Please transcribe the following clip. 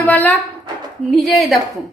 বেলা নিজেই দেখুন।